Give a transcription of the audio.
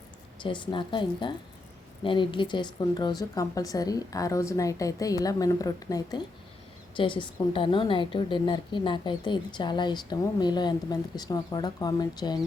చేసినాక ఇంకా నేను ఇడ్లీ చేసుకున్న రోజు కంపల్సరీ ఆ రోజు నైట్ అయితే ఇలా మినపరొట్టును అయితే చేసేసుకుంటాను నైట్ డిన్నర్కి. నాకైతే ఇది చాలా ఇష్టము. మీలో ఎంతమందికి ఇష్టమో కూడా కామెంట్ చేయండి.